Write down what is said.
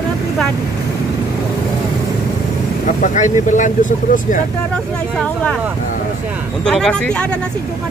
Pribadi. Apakah ini berlanjut seterusnya? Seterusnya, insya Allah. Untuk lokasi? Nanti ada nasi Jumat.